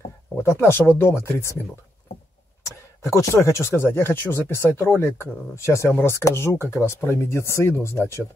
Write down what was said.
Вот, от нашего дома 30 минут. Так вот, что я хочу сказать. Я хочу записать ролик. Сейчас я вам расскажу как раз про медицину, значит.